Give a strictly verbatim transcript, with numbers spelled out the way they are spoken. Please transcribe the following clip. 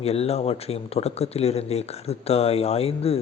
எல்லாவற்றையும் தொடக்கத்திலிருந்தே கருத்தாய் ஆய்ந்து.